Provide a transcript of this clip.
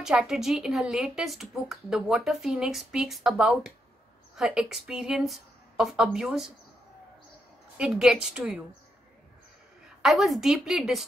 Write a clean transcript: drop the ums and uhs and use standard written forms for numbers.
Chatterjee, in her latest book, The Water Phoenix, speaks about her experience of abuse, it gets to you. I was deeply